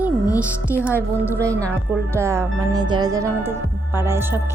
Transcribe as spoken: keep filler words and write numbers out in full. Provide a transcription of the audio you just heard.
মিষ্টি হয় বন্ধুরা এই নারকোলটা, মানে যারা যারা আমাদের পাড়ায় সব।